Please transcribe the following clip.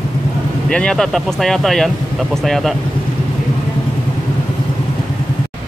Yan yata, tapos na yata yan. Tapos na yata.